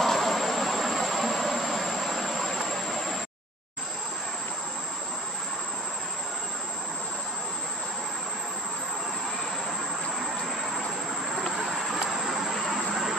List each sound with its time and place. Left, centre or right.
0.0 s vehicle: centre
12.1 s vehicle: centre